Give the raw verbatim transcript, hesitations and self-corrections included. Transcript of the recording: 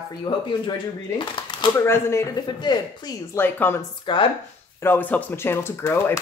For you. I hope you enjoyed your reading. Hope it resonated. If it did, please like, comment, subscribe. It always helps my channel to grow. I